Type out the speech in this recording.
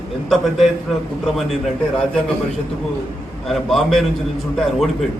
ఎంత పెద్ద ఎత్తున కుట్రమని ఏంటంటే రాజ్యాంగ పరిషత్తుకు ఆయన బాంబే నుంచి నిల్చుంటే ఆయన ఓడిపోయాడు.